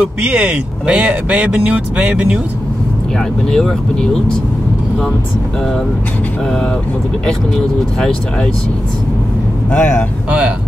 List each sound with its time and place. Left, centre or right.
0.0 s speech: centre
3.4 s speech: centre
7.2 s speech: centre
9.7 s speech: centre